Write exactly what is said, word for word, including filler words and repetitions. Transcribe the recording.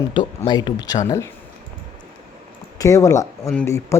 To my YouTube channel. ಕೇವಲ ಒಂದು ಇಪ್ಪತ್ತು.